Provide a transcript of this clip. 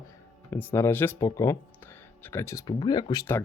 Więc na razie spoko. Czekajcie, spróbuję jakoś tak.